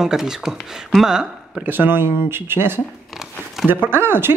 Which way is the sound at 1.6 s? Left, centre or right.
Right.